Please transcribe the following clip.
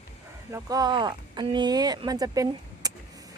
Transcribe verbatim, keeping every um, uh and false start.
แล้วก็อันนี้มันจะเป็น